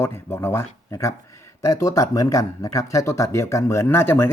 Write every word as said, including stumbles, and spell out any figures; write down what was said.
เนี่ยบอกนะว่านะครับ แต่ตัวตัดเหมือนกันนะครับ ใช้ตัวตัดเดียวกันเหมือนน่าจะเหมือน